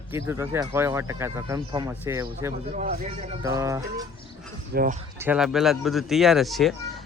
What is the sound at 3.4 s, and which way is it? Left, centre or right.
Speech, centre.